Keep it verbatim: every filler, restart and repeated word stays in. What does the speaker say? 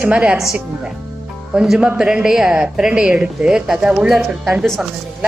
மாதிரி அரைச்சிக்கோங்க. கொஞ்சமாக பிரண்டையை பிரண்டையை எடுத்து கதை உள்ளே இருக்கிற தண்டு சொன்னேன் இல்லைங்களா?